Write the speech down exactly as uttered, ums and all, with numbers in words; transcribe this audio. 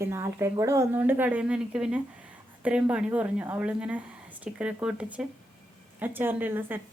നാലരയും കൂടെ വന്നുകൊണ്ട് കടയിൽ നിന്ന് എനിക്ക് പിന്നെ അത്രയും പണി കുറഞ്ഞു. അവളിങ്ങനെ സ്റ്റിക്കറൊക്കെ ഒട്ടിച്ച് അച്ചാറിന്റെ എല്ലാം സെറ്റ്.